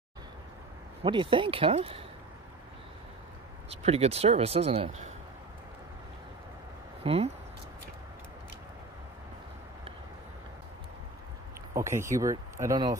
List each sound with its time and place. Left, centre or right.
1.0 s speech: centre
3.8 s speech: right
7.0 s speech: right
11.7 s speech: centre